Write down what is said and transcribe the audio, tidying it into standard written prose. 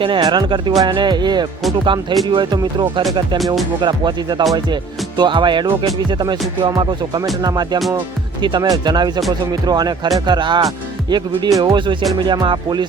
તેને હેરાન કરતી હોય અને એ ખોટું કામ થઈ રહ્યું હોય તો મિત્રો, ખરેખર ત્યાં મેહુલ બોઘરા પહોંચી જતા હોય છે. તો આવા એડવોકેટ વિશે તમે શું કહેવા માંગો છો, કમેન્ટના માધ્યમોથી તમે જણાવી શકો છો મિત્રો. અને ખરેખર આ એક વિડીયો એવો સોશિયલ મીડિયામાં આ પોલીસ.